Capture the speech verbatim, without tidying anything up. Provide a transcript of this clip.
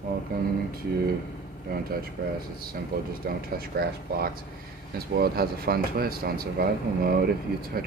Welcome to Don't Touch Grass. It's simple, just don't touch grass blocks. This world has a fun twist on survival mode. If you touch